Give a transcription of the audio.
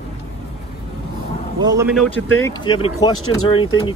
Well, let me know what you think. If you have any questions or anything, you